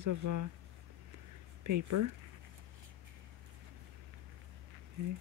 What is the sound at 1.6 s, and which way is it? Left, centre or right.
Speech, right.